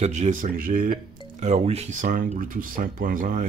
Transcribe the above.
4G, 5G, alors Wi-Fi 5, Bluetooth 5.1.